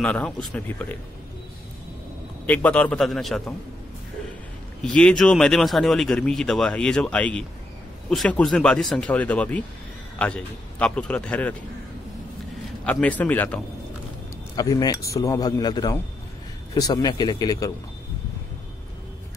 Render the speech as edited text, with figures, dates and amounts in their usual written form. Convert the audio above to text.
बना रहा हूँ उसमें भी पड़ेगा। एक बात और बता देना चाहता हूँ, ये जो मैदे मसाले वाली गर्मी की दवा है, ये जब आएगी उसके कुछ दिन बाद ही संख्या वाली दवा भी आ जाएगी, तो आप लोग थोड़ा धैर्य रखें। अब मैं इसमें मिलाता हूँ, अभी मैं 16वां भाग मिला दे रहा हूँ, फिर सब मैं अकेले अकेले करूँगा।